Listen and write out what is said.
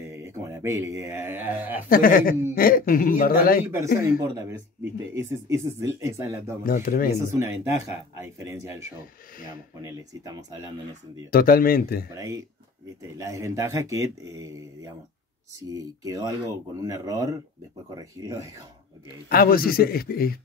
Es como la peli, afuera hay 500.000 personas, no importa, pero viste, esa es la toma. No, tremendo. Y eso es una ventaja a diferencia del show, digamos, ponele, si estamos hablando en ese sentido. Totalmente. Por ahí, viste, la desventaja es que, digamos, si quedó algo con un error, después corregirlo es como, ok. Ah, vos decís, es